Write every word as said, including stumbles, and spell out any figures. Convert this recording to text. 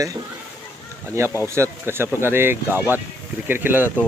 आणि या पावसात कशा प्रकारे गावात क्रिकेट खेळला जातो.